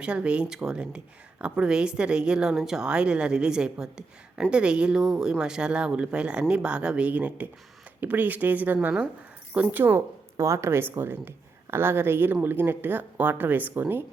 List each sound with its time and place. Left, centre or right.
0.0 s speech: centre; by 10.0 s right
10.3 s speech: right